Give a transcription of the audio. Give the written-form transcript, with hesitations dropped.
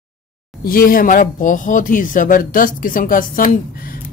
ये है हमारा बहुत ही ज़बरदस्त किस्म का सन।